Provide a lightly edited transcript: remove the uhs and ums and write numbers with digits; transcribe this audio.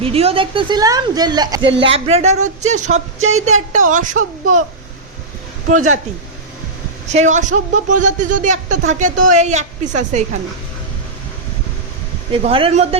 Video দেখতেছিলাম যে Labrador হচ্ছে সবচাইতে একটা অসভ্য প্রজাতি। সেই অসভ্য প্রজাতি যদি একটা থাকে তো এই এক পিস আছে এখানে, এই ঘরের মধ্যে।